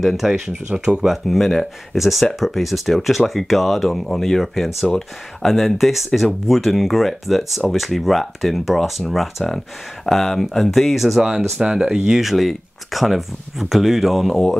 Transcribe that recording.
Indentations, which I'll talk about in a minute, is a separate piece of steel, just like a guard on a European sword. And then this is a wooden grip that's obviously wrapped in brass and rattan. And these, as I understand it, are usually kind of glued on or